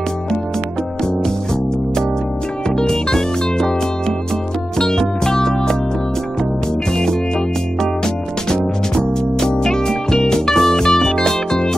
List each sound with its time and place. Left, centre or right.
2.7 s music: centre
4.7 s music: centre
7.8 s music: centre